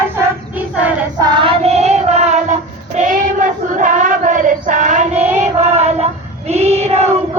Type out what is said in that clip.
शक्ति सरसाने वाला, प्रेम सुधा बरसाने वाला, वीरों.